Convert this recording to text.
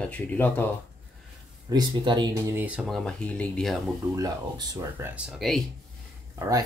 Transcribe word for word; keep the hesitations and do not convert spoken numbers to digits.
Di Lotto. Respetar ninyo ni sa mga mahilig diha modula og swertres. Okay? Alright.